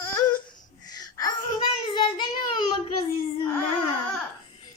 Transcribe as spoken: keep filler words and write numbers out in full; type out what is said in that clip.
Aslında ben düzeltemiyorum makas yüzünden.